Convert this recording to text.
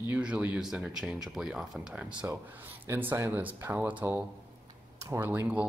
Usually used interchangeably oftentimes. So ensile is palatal or lingual.